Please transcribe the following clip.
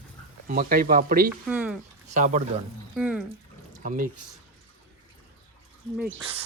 મકાઈ પાપડી, સાબરદોન. આ mix. Mix.